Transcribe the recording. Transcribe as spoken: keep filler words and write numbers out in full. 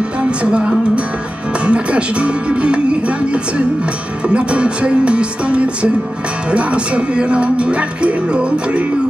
Tancoval na každý divný hranici, na policejní stanici, hrál jsem jenom rock and roll for you.